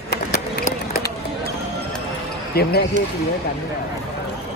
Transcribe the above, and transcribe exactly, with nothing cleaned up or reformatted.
เกมแรกที่ตีด้วยกันนี่แหละ